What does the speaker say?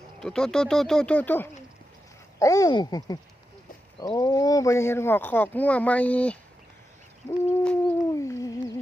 โตโตโตโตโตโตโต โอ้ โอ้ บ่ยังเห็นหอกคอกงัวใหม่ บุ้ย